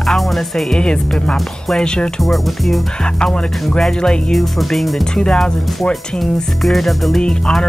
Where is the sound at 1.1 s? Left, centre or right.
Centre.